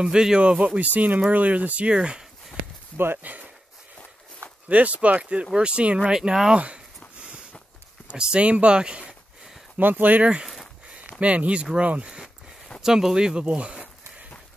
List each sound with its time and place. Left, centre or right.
0.0 s speech: centre
3.0 s speech: right
4.6 s speech: right
7.2 s a sound: right
8.1 s speech: centre
9.8 s speech: right
12.8 s speech: centre